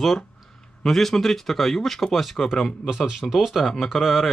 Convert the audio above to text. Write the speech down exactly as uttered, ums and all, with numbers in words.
Обзор. Ну, здесь, смотрите, такая юбочка пластиковая, прям достаточно толстая. На каре.